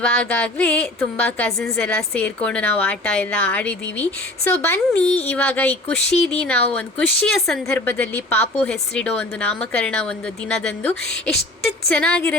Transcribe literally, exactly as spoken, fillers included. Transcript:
ಇವಾಗಲೇ ತುಂಬ ಕಸಿನ್ಸ್ ಎಲ್ಲ ಸೇರಿಕೊಂಡು ನಾವು ಆಟ ಎಲ್ಲ ಆಡಿದ್ದೀವಿ. ಸೊ ಬನ್ನಿ, ಇವಾಗ ಈ ಖುಷೀಲಿ ನಾವು ಒಂದು ಖುಷಿಯ ಸಂದರ್ಭದಲ್ಲಿ ಪಾಪು ಹೆಸರಿಡೋ ಒಂದು ನಾಮಕರಣ ಒಂದು ದಿನದಂದು ಎಷ್ಟು ಚೆನ್ನಾಗಿರುತ್ತೆ.